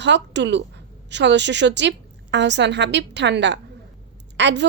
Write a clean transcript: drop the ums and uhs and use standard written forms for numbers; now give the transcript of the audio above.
হক টুলু, সদস্য সচিব আহসান হাবিব ঠান্ডা।